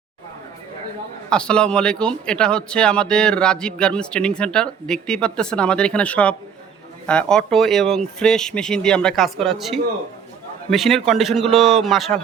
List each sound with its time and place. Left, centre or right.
1.3 s speech: centre